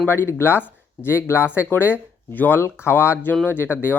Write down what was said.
বাড়ির গ্লাস, যে গ্লাসে করে জল খাওয়ার জন্য যেটা দেওয়া।